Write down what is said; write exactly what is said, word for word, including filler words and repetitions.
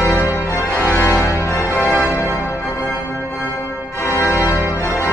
(no speech)